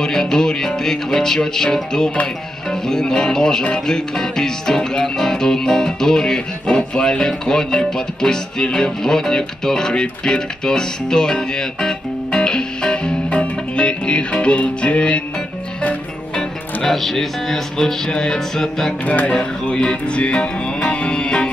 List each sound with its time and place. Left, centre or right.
0.0 s music: centre
16.3 s speech: centre
19.0 s music: left
19.3 s music: left